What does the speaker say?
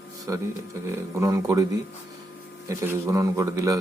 Sorry, এটাকে গুণন করে দিই। এটাকে গুণন করে দিলে।